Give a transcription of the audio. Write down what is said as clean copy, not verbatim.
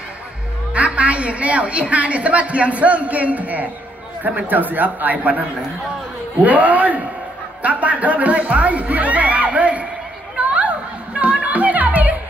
อับอายอีกแล้ว อีห่านี่สมาเถียงเซิงเก่งแท้ คันแม่นเจ้าสิอับอายปานนั้นนะ โว้ย กลับบ้านเธอไปเลยไป พี่บ่เคยห้ามเลย No, no, no เพคะพี่